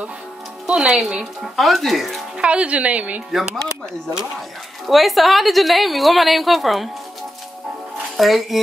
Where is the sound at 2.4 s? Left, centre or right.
Right.